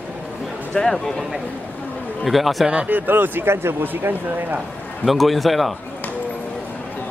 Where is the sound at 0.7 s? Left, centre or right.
Centre.